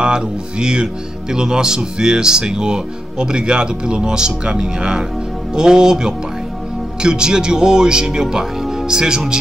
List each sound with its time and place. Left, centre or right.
0.0 s speech: right